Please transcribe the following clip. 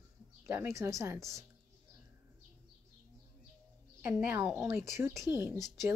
That makes no sense. And now only two teens,